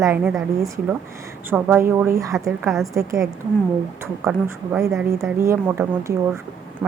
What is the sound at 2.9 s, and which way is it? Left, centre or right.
A woman's voice, centre.